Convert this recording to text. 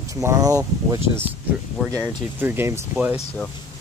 Tomorrow, which is we're guaranteed 3 games to play, so.